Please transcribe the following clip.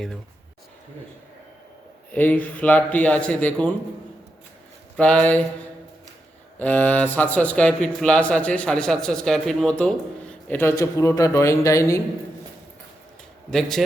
দেবো। এই ফ্ল্যাটটি আছে দেখুন, প্রায় 700 square feet plus আছে, 750 স্কোয়ার ফিট মতো। এটা হচ্ছে পুরোটা ড্রয়িং ডাইনিং দেখছেন।